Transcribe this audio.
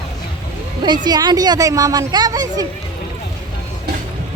ભૈંસી હાંડીઓ થઈ મામાને કા ભૈંસી?